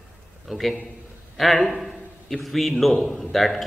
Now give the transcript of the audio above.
Okay, and if we know that.